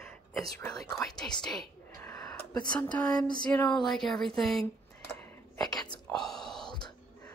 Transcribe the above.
is really quite tasty. But sometimes, you know, like everything, it gets old.